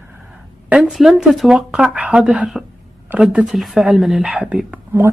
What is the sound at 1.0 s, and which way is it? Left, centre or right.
Speech, centre.